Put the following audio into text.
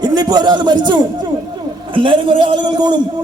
ഇന്നിപ്പോ ഒരാൾ മരിച്ചു, അന്നേരം കുറെ ആളുകൾ കൂടും.